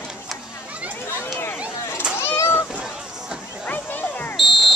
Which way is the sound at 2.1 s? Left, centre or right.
Left.